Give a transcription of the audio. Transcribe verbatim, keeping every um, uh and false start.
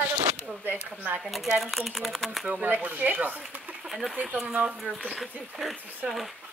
Bijvoorbeeld even gaat maken. En dat jij dan komt en zegt van lekker Veel maken worden ze chips. zacht. En dat dit dan een half uur of drie kwartier duurt of zo.